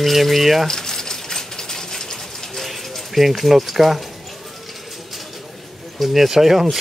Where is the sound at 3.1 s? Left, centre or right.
Centre.